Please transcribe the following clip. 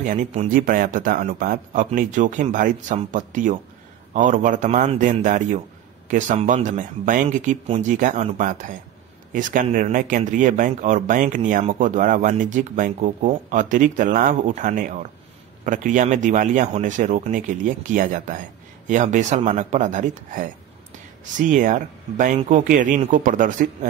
यानी पूंजी पर्याप्तता अनुपात अपनी जोखिम भारित संपत्तियों और वर्तमान देनदारियों के संबंध में बैंक की पूंजी का अनुपात है। इसका निर्णय केंद्रीय बैंक और बैंक नियामकों द्वारा वाणिज्यिक बैंकों को अतिरिक्त लाभ उठाने और प्रक्रिया में दिवालिया होने से रोकने के लिए किया जाता है। यह बेसल मानक पर आधारित है। CAR बैंकों के ऋण को प्रदर्शित।